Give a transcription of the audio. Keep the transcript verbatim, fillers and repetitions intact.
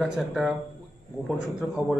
কাছে একটা গোপন সূত্রে খবর।